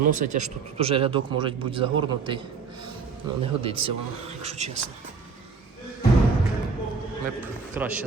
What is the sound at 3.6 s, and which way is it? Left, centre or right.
Speech, centre.